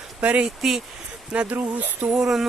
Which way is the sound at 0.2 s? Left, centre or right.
Right.